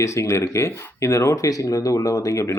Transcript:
ஃபேஸிங்கில் இருக்குது. இந்த ரோட் ஃபேஸிங்லேருந்து உள்ளே வந்தீங்க அப்படின்னா.